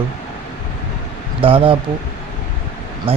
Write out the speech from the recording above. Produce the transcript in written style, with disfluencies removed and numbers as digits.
దాదాపు.